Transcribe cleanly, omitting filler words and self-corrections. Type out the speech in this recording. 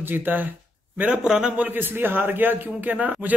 जीता है। मेरा पुराना मुल्क इसलिए हार गया क्योंकि ना मुझे।